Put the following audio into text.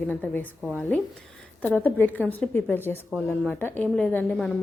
తగినంత వేసుకోవాలి. తర్వాత బ్రెడ్ క్రమ్స్ని ప్రిపేర్ చేసుకోవాలన్నమాట. ఏం లేదండి, మనం.